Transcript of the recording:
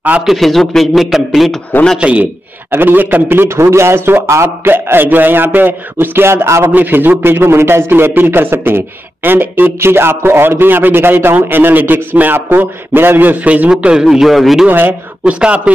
आपके Facebook page में complete होना चाहिए। अगर ये कंप्लीट हो गया है तो आप जो है यहाँ पे उसके बाद आप अपने फेसबुक पेज को मोनेटाइज के लिए अपील कर सकते हैं। एंड एक चीज आपको और भी यहाँ पे दिखा देता हूँ, एनालिटिक्स में आपको मेरा जो फेसबुक का जो वीडियो है उसका आपको।